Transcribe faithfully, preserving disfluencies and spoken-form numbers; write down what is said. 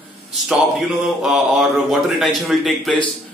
stopped, you know, uh, or water retention will take place.